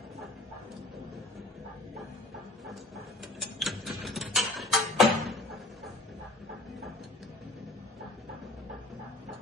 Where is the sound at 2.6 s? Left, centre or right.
Centre.